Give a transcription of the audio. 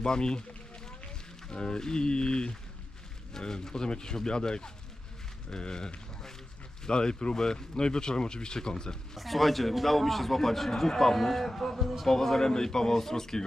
Próbami i potem jakiś obiadek, dalej próby, no i wieczorem oczywiście koncert. Słuchajcie, udało mi się złapać dwóch Pawłów, Pawła Zarębę i Pawła Ostrowskiego.